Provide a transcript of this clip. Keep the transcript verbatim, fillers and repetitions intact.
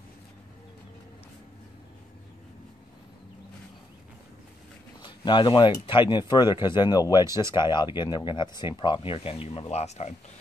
Now I don't want to tighten it further because then they'll wedge this guy out again. Then we're gonna have the same problem here again. You remember last time.